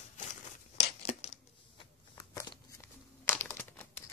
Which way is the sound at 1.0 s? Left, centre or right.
Left.